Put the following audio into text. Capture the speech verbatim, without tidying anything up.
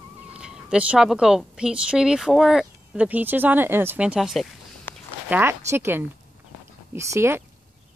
This tropical peach tree before, the peaches on it, and it's fantastic. That chicken, you see it?